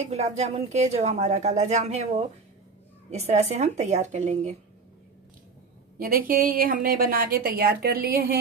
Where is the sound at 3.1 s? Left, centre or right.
Right.